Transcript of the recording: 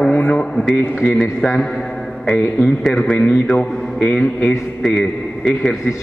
Uno de quienes han intervenido en este ejercicio.